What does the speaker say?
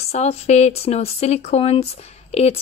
Sulfates, no silicones. It's